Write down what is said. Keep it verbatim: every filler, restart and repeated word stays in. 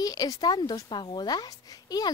Están dos pagodas y al